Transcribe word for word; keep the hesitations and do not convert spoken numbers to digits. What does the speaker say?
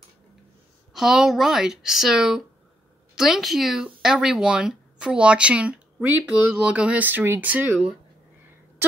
Alright, so thank you everyone for watching Reboot Lego History two.